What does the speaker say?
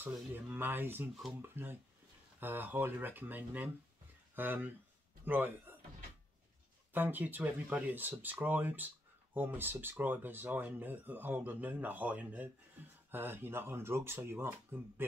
Absolutely amazing company. Highly recommend them. Right, thank you to everybody that subscribes. All my subscribers, high and new, old and new, not high and new. You're not on drugs, so you won't be.